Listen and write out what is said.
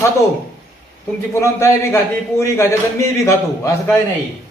खातो. तुमची पूनमताई बी खाती, पोरी खाते, तर मी बी खातो, असं काय नाही.